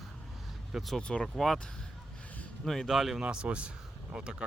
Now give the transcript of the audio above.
540 Вт. Ну і далі в нас ось отака.